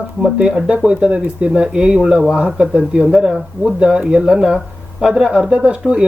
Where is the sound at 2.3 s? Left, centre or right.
Right.